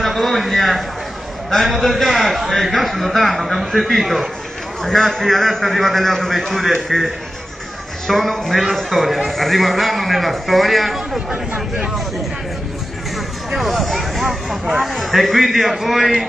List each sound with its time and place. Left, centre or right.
0.0 s a sound: centre
1.5 s a man's voice: centre
4.8 s a man's voice: centre
8.1 s a man's voice: centre
13.6 s a man's voice: centre